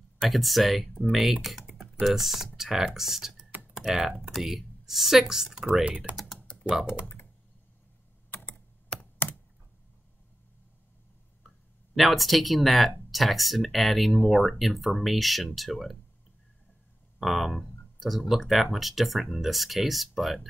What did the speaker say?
I could say, make this text at the sixth grade level. Now it's taking that text and adding more information to it. Doesn't look that much different in this case, but